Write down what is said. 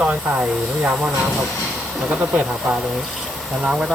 ตอนใส่น้ำยาหม้อน้ำครับเราก็จะเปิดหาปลาตรงนี้แล้วน้ำก็